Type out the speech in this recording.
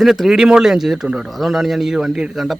ഇതിന്റെ 3D model ഞാൻ ചെയ്തിട്ടുണ്ട് കേട്ടോ. അതുകൊണ്ടാണ് ഞാൻ ഈ വണ്ടി കണ്ട.